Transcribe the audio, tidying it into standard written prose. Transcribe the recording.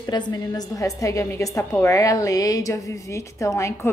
Para as meninas do hashtag Amigas Tupperware, a Leide, a Vivi, que estão lá em